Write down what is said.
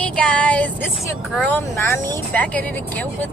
Hey guys, it's your girl Nani back at it again with